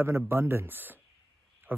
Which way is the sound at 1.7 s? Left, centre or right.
Right.